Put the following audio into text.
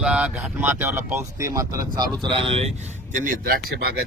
घाटमाथ्यावरला पाऊस ते मात्र चालूच राहणार आहे. त्यांनी द्राक्ष बागायत.